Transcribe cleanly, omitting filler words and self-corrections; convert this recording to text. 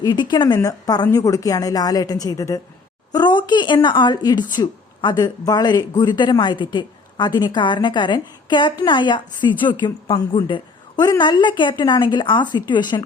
ഇടിക്കണമെന്ന് പറഞ്ഞു കൊടുക്കുകയാണ് ലാലേട്ടൻ ചെയ്തത്. റോക്കി എന്ന ആൾ ഇടിച്ചു. അത് വളരെ ഗുരുതരമായ തെറ്റ്. അതിന് കാരണക്കാരൻ ക്യാപ്റ്റനായ സിജോയ്ക്കും പങ്കുണ്ട്. ഒരു നല്ല ക്യാപ്റ്റനാണെങ്കിൽ ആ സിറ്റുവേഷൻ